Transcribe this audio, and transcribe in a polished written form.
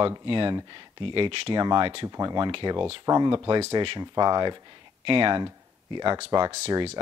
Plug in the HDMI 2.1 cables from the PlayStation 5 and the Xbox Series